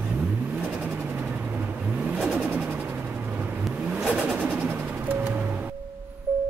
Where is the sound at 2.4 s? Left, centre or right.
Centre.